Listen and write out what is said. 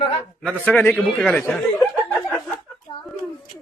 नाही तर सगळ्यांनी एक बुके घालायचे हा.